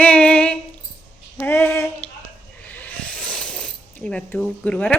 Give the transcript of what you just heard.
ಇವತ್ತು ಗುರುವಾರ.